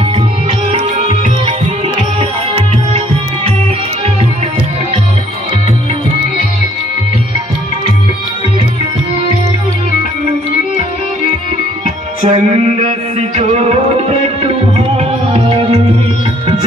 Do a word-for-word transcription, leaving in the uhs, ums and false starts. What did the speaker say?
चंद्र सी ज्योत तुम्हारी।